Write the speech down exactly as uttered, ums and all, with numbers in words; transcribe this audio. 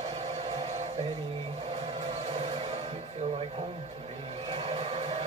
Betty, you feel like home to me.